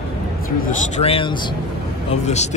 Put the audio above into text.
Through the strands of the